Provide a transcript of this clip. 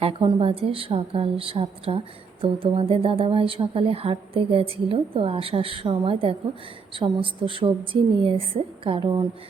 এখন বাজে সকাল 7টা। তো তোমাদের দাদাভাই সকালে হাঁটতে গেছিলো, তো আসার সময় দেখো সমস্ত সবজি নিয়ে এসে, কারণ